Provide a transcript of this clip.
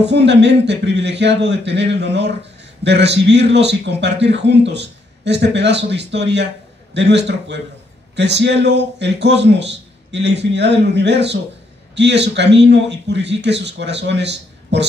Profundamente privilegiado de tener el honor de recibirlos y compartir juntos este pedazo de historia de nuestro pueblo. Que el cielo, el cosmos y la infinidad del universo guíe su camino y purifique sus corazones por